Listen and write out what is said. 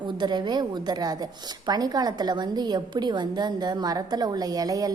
உதிரவே உதிராது. பனிக்காலத்தில் வந்து எப்படி வந்து அந்த மரத்தில் உள்ள இலையெல்லாம்.